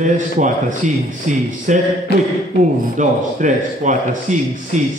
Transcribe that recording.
3, 4, 5, 6, 7, 8. 1, 2, 3, 4, 5, 6.